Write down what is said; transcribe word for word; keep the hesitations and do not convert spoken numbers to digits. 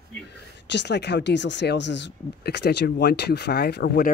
Just like how Diesel Sales is extension one two five or whatever.